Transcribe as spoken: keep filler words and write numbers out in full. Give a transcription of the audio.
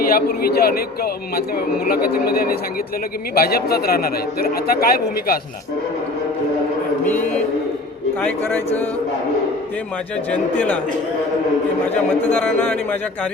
यापूर्वीच्या अनेक माध्यम मुलाखतींमध्ये यांनी सांगितलेलं की मी भाजपचाच राहणार आहे, तर आता काय भूमिका असणार? मी काय करायचं ते माझ्या जनतेला, ते माझ्या मतदारांना आणि माझ्या कार्य.